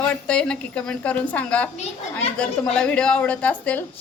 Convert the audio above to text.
वाटतंय नक्की कमेंट करून सांगा. आणि जर तुम्हाला व्हिडिओ आवडत असेल.